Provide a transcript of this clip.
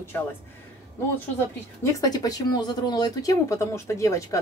Получалось. Ну вот что за причина. Мне, кстати, почему затронула эту тему, потому что девочка.